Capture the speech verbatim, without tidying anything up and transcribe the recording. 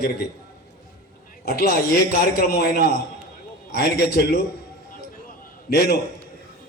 దగ్గరికి. అట్లా ఏ కార్యక్రమం అయినా ఆయనకే చెల్లు. నేను.